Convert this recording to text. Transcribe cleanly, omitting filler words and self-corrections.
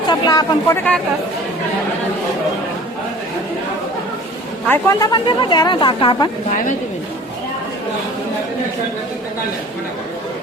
चपला आपण कुठे काढतात? आहे कोणता मंदिर मध्ये आहे ना आपण? काय माहिती मी.